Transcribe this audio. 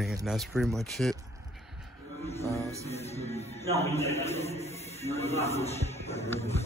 And that's pretty much it.